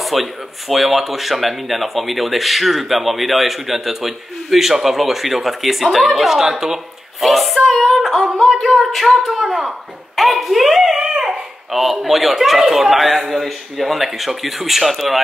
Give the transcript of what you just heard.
Hogy folyamatosan, mert minden nap van videó, de sűrűbben van videó, és úgy döntött, hogy ő is akar vlogos videókat készíteni mostantól. Visszajön a magyar csatorna! Egy A magyar csatornáján, ugyanis ugye van neki sok YouTube csatornája.